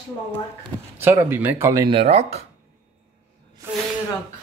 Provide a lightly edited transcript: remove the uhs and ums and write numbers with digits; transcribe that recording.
Lolek. Co robimy? Kolejny rok? Kolejny rok.